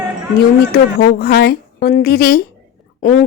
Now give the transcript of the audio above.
নিয়মিত ভোগ হয়। মন্দিরে।